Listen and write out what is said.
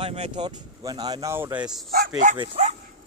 My method when I nowadays speak with